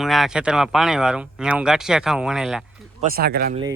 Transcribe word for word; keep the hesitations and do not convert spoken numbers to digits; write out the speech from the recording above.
હું આ ખેતરમાં પાણી વાળું, ત્યાં હું ગાંઠિયા ખાઉં વણેલા પચાસ ગ્રામ લઈ.